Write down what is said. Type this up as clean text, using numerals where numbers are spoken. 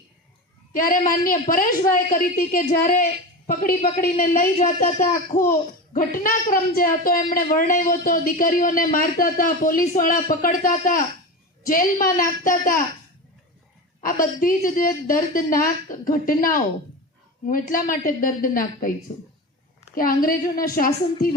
ત્યારે માનનીય પરેશભાઈ કરી હતી કે જ્યારે પકડી પકડીને લઈ જતા હતા, આખો ઘટનાક્રમ જે હતો એમણે વર્ણવ્યો હતો. દીકરીઓને મારતા હતા, પોલીસવાળા પકડતા હતા, જેલમાં નાખતા હતા. આ બધી જ જે દર્દનાક ઘટનાઓ, હું એટલા માટે દર્દનાક કહી છું કે અંગ્રેજોના શાસનથી.